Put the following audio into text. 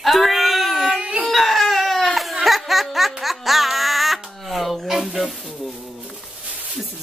Three. Oh, wonderful. This is